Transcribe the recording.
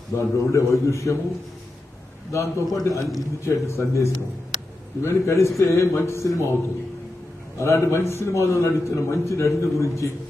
దాంట్లో ఉండే వైదుష్యము, దాంతోపాటు అందించే సందేశం, ఇవన్నీ కలిస్తే మంచి సినిమా అవుతుంది. అలాంటి మంచి సినిమాలో నటించిన మంచి నటుని గురించి.